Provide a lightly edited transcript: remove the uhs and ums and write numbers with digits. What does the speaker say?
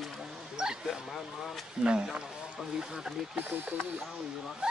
ពាក់ម៉ានម៉ាន ហ្នឹង បងនិយាយថាធនាគារតូចៗវាឲ្យយល់អត់?